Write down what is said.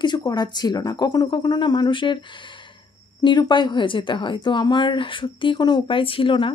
কিছু করার ছিল না। কখনো কখনো না মানুষের নিরুপায় হয়ে যেতে হয়। তো আমার সত্যিই কোনো উপায় ছিল না।